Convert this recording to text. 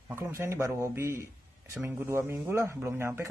Maklum saya ini baru hobi seminggu dua minggu lah, belum nyampe.